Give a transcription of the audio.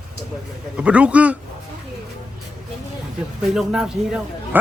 Beduke.ไปลงน้ำชีแล้ว